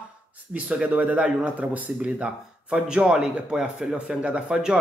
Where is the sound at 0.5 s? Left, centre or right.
Right.